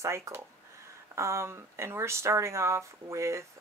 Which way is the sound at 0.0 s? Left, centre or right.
Right.